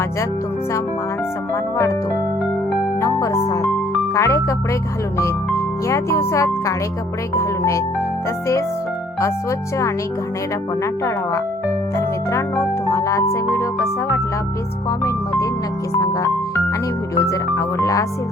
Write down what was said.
समाजात तुमचा मान सन्मान वाढतो. नंबर 7, काळे कपडे घालू नयेत. या दिवसात काळे कपडे घालू नयेत. तसेच अस्वच्छ आणि घाणेरडापणा टाळावा. तर मित्रांनो, तुम्हाला आजचा व्हिडिओ कसा वाटला प्लीज कॉमेंटमध्ये नक्की सांगा आणि व्हिडिओ जर आवडला असेल.